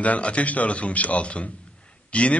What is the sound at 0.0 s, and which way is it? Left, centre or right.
A man's voice, left.